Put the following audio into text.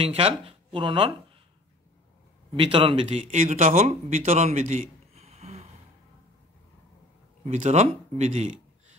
সংখ্যাৰ পূৰণৰ বিতৰণ বিধি। এই দুটা হ'ল বিতৰণ বিধি, বিতৰণ বিধি।